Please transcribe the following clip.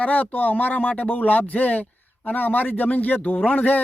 કરે તો અમારા માટે બહુ લાભ છે. અને અમારી જમીન જે ધોરણ છે.